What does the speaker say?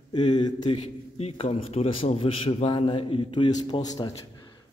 Tych ikon, które są wyszywane i tu jest postać.